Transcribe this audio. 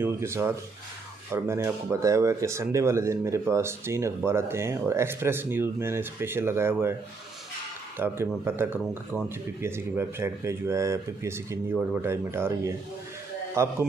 News के साथ। और मैंने आपको बताया हुआ है कि संडे वाले दिन मेरे पास 3 अखबार आते हैं और एक्सप्रेस न्यूज़ मैंने स्पेशल लगाया हुआ है ताकि मैं पता करूँ कि कौन सी PPSC की वेबसाइट पे जो है PPSC की न्यू एडवर्टाइजमेंट आ रही है। आपको।